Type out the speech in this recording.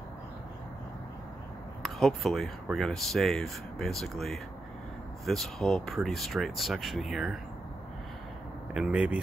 Hopefully, we're gonna save basically this whole pretty straight section here and maybe